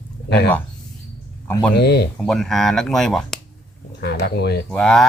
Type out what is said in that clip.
นั่นบ่ ข้างบน นี่ ข้างบนหาหลักหน่วยบ่ หาหลักหน่วย ว้า